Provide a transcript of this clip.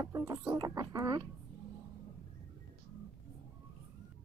1.5, por favor.